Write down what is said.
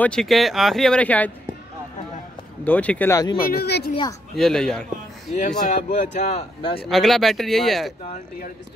दो छक्के आखिरी ओवर है शायद, दो छक्के लाजमी मारने। ये ले यार, ये हमारा बहुत अच्छा। अगला बैटर यही है।